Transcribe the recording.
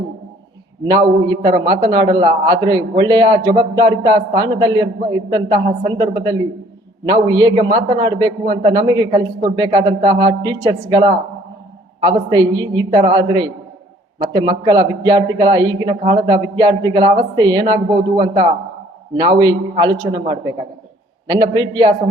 ನಾವು ಈ ತರ ಮಾತನಾಡಲ್ಲ. ಆದರೆ ಒಳ್ಳೆಯ ಜವಾಬ್ದಾರಿತ ಸ್ಥಾನದಲ್ಲಿ ಇದ್ದಂತಹ ಸಂದರ್ಭದಲ್ಲಿ ನಾವು ಹೇಗೆ ಮಾತನಾಡಬೇಕು ಅಂತ ನಮಗೆ ಕಲಿಸಿಕೊಡ್ಬೇಕಾದಂತಹ ಟೀಚರ್ಸ್ಗಳ ಅವಸ್ಥೆ ಈ ತರ ಆದ್ರೆ ಮತ್ತೆ ಮಕ್ಕಳ, ವಿದ್ಯಾರ್ಥಿಗಳ, ಈಗಿನ ಕಾಲದ ವಿದ್ಯಾರ್ಥಿಗಳ ಅವಸ್ಥೆ ಏನಾಗಬಹುದು ಅಂತ ನಾವೇ ಆಲೋಚನೆ ಮಾಡಬೇಕಾಗತ್ತೆ. ನನ್ನ ಪ್ರೀತಿಯ.